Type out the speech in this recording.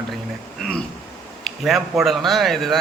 பண்ணுறீங்கன்னு. ஏன் போடலைன்னா இதுதான்.